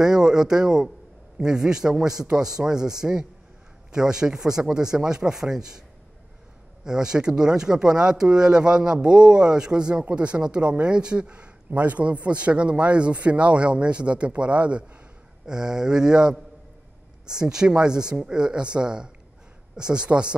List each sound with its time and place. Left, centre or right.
0.0 s a man's voice: centre
6.8 s speech: centre
17.4 s speech: centre